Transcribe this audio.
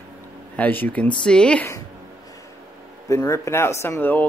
As you can see, been ripping out some of the old